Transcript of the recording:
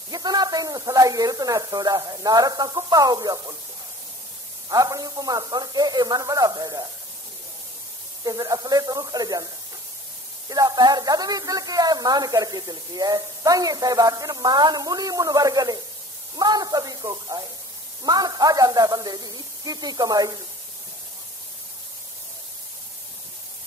जितना तैनू सलाही है उतना थोड़ा है। नारद तो कुप्पा हो गया फुल। अपनी उपमा सुन के ये मन बड़ा भैड़ा, ये फिर असले तो उखड़ जाता। ਇਹਦਾ ਪੈਰ ਜਦ ਵੀ ਤਿਲਕਿਆ ਹੈ, ਮਾਨ ਕਰਕੇ ਤਿਲਕਿਆ ਹੈ। ਤਾਈਏ ਸਾਹਿਬ ਆਖਦੇ, ਮਾਨ ਮੁਨੀ ਮੁਨ ਵਰਗਲੇ, ਮਾਨ ਸਭੀ ਕੋ ਖਾਏ। ਮਾਨ ਖਾ ਜਾਂਦਾ ਬੰਦੇ ਦੀ ਕੀਤੀ ਕਮਾਈ।